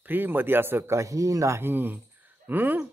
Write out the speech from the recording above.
फ्रीमध्ये असं काही नाही.